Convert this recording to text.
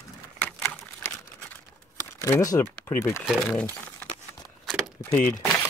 I mean, this is a pretty big kit. I mean, I paid